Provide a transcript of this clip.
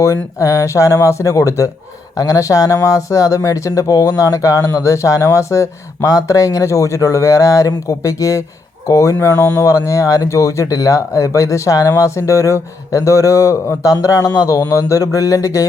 Coin ഷാനവാസിന് കൊടുത്ത്. അങ്ങനെ ഷാനവാസ് അത് മേടിച്ചിട്ട് പോകുന്നതാണ് കാണുന്നത്. ഷാനവാസ് മാത്രമേ ഇങ്ങനെ ചോദിച്ചിട്ടുള്ളൂ, വേറെ ആരും കുപ്പിക്ക് കോയിൻ വേണമെന്ന് പറഞ്ഞ് ആരും ചോദിച്ചിട്ടില്ല. ഇപ്പോൾ ഇത് ഷാനവാസിന്റെ ഒരു എന്തോ ഒരു തന്ത്രമാണെന്നാണ് തോന്നുന്നത്, എന്തോ ഒരു ബ്രില്യന്റ് ഗെയിം.